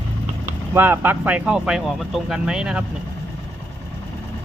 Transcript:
ว่าปลั๊กไฟเข้าไฟออกมันตรงกันไหมนะครับเนี่ย